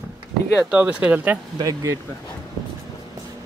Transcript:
ठीक है। तो अब इसके चलते हैं बैक गेट पे।